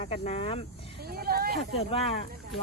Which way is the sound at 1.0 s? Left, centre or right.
Right.